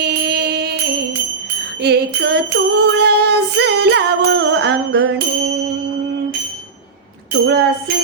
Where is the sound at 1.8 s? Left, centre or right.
Right.